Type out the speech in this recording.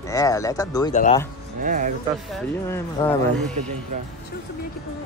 É, a Léa tá doida lá. É, a água tá fria, né, mano? Ah, mano. Maluca de entrar. Deixa eu subir aqui pro...